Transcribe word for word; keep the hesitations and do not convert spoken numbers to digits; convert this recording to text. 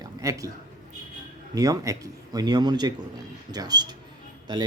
একই নিয়ম, একই ওই নিয়ম অনুযায়ী করবেন জাস্ট। তাহলে।